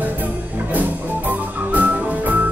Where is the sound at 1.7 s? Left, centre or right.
Right.